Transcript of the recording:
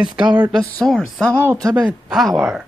Discovered the source of ultimate power.